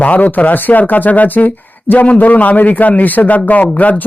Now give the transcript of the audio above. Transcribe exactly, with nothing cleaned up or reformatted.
ভারত রাশিয়ার কাছাকাছি। যেমন ধরুন, আমেরিকার নিষেধাজ্ঞা অগ্রাহ্য।